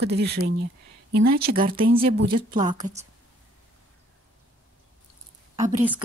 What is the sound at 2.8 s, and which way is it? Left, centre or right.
Speech, centre.